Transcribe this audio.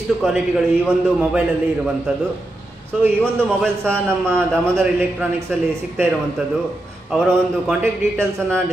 ಇಷ್ಟು ಕ್ವಾಲಿಟಿಗಳು ಈ ಒಂದು ಮೊಬೈಲಲ್ಲಿ ಇರುವಂಥದ್ದು. ಸೊ ಈ ಒಂದು ಮೊಬೈಲ್ ಸಹ ನಮ್ಮ ದಾಮೋದರ್ ಎಲೆಕ್ಟ್ರಾನಿಕ್ಸಲ್ಲಿ ಸಿಗ್ತಾ ಇರುವಂಥದ್ದು. ಅವರ ಒಂದು ಕಾಂಟ್ಯಾಕ್ಟ್ ಡೀಟೇಲ್ಸನ್ನು.